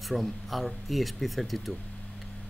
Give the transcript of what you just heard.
from our ESP32.